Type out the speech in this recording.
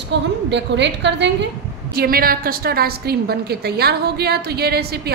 इसको हम डेकोरेट कर देंगे। ये मेरा custard ice cream बन के तैयार हो गया। तो ये रेसिपी।